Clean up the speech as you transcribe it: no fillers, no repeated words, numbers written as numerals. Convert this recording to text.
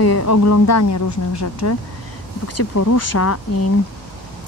Oglądanie różnych rzeczy. Bóg cię porusza i